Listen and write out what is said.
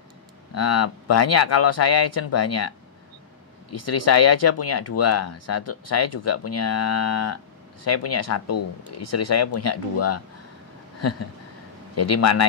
Nah, banyak kalau saya agent banyak. Istri saya aja punya dua, satu saya juga punya, saya punya satu, istri saya punya dua. Jadi mana